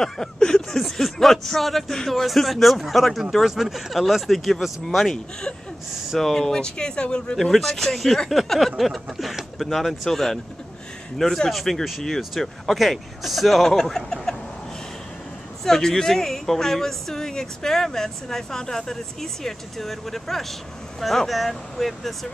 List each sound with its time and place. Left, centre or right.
0.0 s a woman's voice: centre
7.5 s speech: centre
15.6 s a woman's voice: centre